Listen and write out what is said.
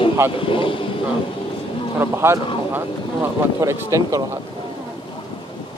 हाथ रखो, हाँ, थोड़ा बाहर रखो हाथ, वहाँ थोड़ा एक्सटेंड करो हाथ।